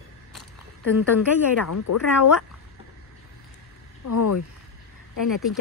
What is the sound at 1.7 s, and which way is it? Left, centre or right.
Speech, left.